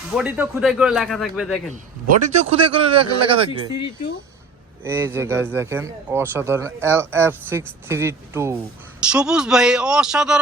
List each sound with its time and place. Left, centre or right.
0.1 s speech: centre
1.7 s a man's voice: right
3.7 s speech: left
4.8 s a man's voice: centre